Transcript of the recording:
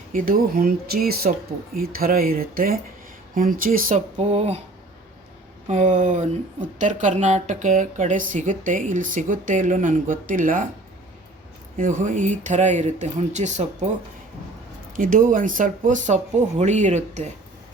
ಇದು ಹುಣ್ಚಿ ಸೊಪ್ಪು ಈ ಥರ ಇರುತ್ತೆ. ಹುಣ್ಚಿ ಸೊಪ್ಪು ಉತ್ತರ ಕರ್ನಾಟಕ ಕಡೆ ಸಿಗುತ್ತೆ, ಇಲ್ಲಿ ಸಿಗುತ್ತೆ ಇಲ್ಲೋ ನನಗೆ ಗೊತ್ತಿಲ್ಲ. ಇದು ಈ ಥರ ಇರುತ್ತೆ ಹುಣ್ಚಿ ಸೊಪ್ಪು. ಇದು ಒಂದು ಸ್ವಲ್ಪ ಸೊಪ್ಪು ಹುಳಿ ಇರುತ್ತೆ.